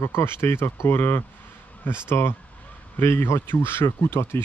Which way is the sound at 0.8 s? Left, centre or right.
Left.